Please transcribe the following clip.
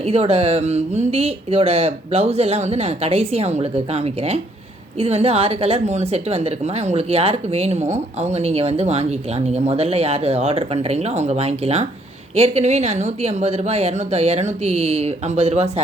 இதோட முந்தி, இதோட ப்ளவுஸ் எல்லாம் வந்து நான் கடைசியாக உங்களுக்கு காமிக்கிறேன். இது வந்து 6 கலர் 3 செட்டு வந்திருக்குமா. உங்களுக்கு யாருக்கு வேணுமோ அவங்க நீங்கள் வந்து வாங்கிக்கலாம். நீங்கள் முதல்ல யார் ஆர்டர் பண்ணுறீங்களோ அவங்க வாங்கிக்கலாம். ஏற்கனவே நான் 150 ரூபா, 250 ரூபா.